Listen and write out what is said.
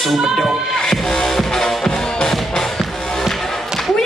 Super dope.